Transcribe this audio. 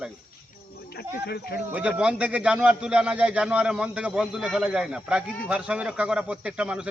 লাগবে। বলছে বন থেকে জানোয়ার তুলে আনা যায়, জানোয়ারের মন থেকে বন তুলে ফেলা যায় না। প্রাকৃতিক ভারসাম্য রক্ষা করা প্রত্যেকটা মানুষের।